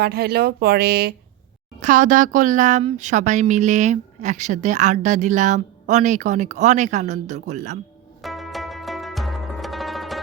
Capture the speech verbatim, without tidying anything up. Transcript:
পাঠাইলো। পরে খাওয়া দাওয়া করলাম, সবাই মিলে একসাথে আড্ডা দিলাম, অনেক অনেক অনেক আনন্দ করলাম।